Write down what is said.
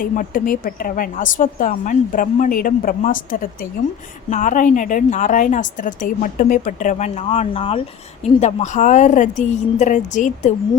மட்டுமே பெற்றவன். அஸ்வத்தாமன் பிரம்மனிடம் பிரம்மாஸ்திரத்தையும் நாராயணனிடம் நாராயணாஸ்திரத்தையும் மட்டுமே பெற்றவன். ஆனால் இந்த மகாரதி இந்திரஜித்.